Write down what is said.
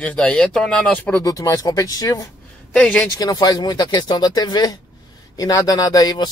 Isso daí é tornar nosso produto mais competitivo. Tem gente que não faz muita questão da TV e nada, nada aí você.